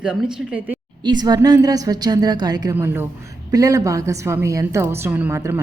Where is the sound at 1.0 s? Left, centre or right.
Centre.